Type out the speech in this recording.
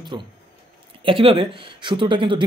একইভাবে সূত্রটা কিন্তু।